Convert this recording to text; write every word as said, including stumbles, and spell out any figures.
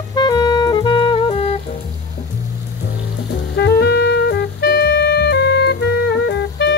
(no speech)